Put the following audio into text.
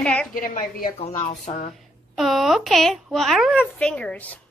I have to get in my vehicle now, sir. Oh, okay. Well, I don't have fingers.